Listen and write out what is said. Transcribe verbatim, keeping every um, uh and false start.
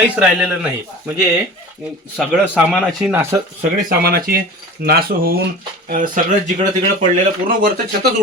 काहीच राहिलेलं नाही. म्हणजे अं, सगळं सामानाची नास, सगळे सामानाची नास होऊन अं, सगळं जिकडं तिकडं पडलेलं, पूर्ण वरचं छतच.